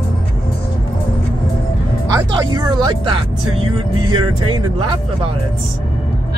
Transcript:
I thought you were like that, so you would be entertained and laugh about it.